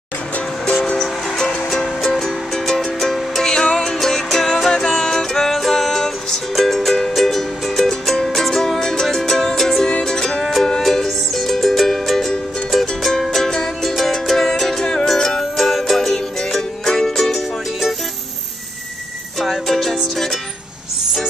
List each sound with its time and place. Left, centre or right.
0.8 s music: centre
3.6 s music: left
3.9 s music: centre
19.4 s music: centre